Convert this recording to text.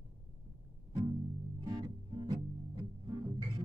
(no speech)